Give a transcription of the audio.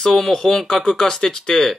装も本格化してきて、